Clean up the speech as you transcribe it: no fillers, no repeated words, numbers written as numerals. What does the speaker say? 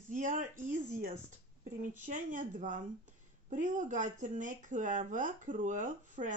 They are easiest. Примечание 2. Прилагательные clever, cruel, friendly.